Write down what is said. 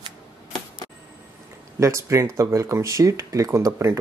Let's print the welcome sheet. Click on the print